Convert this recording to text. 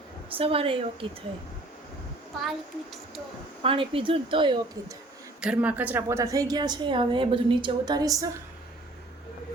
સવારે ઓકી થઈ. પાણી પીધું તો. પાણી પીધું ને તોય ઓકી થઈ. ઘરમાં કચરા પોતા થઈ ગયા છે, હવે એ બધું નીચે ઉતારીશ.